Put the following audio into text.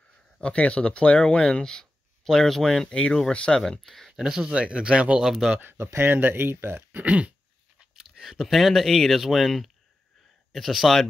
Okay, so the player wins. Players win 8 over 7. And this is an example of the Panda 8 bet. The Panda 8 is when it's a side.